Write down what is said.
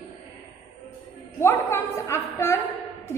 What comes after?